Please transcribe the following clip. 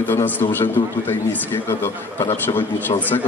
Do nas, do urzędu tutaj miejskiego, do pana przewodniczącego.